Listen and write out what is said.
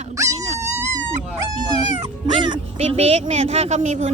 ดูดิเนี่ย พี่บิ๊กเนี่ยถ้าเขามีพื้น